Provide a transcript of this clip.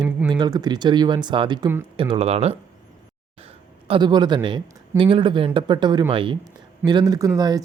നിങ്ങൾക്ക് തിരിച്ചറിയുവാൻ സാധിക്കും എന്നുള്ളതാണ്. അതുപോലെ തന്നെ നിങ്ങളുടെ വേണ്ടപ്പെട്ടവരുമായി നിലനിൽക്കുന്നതായ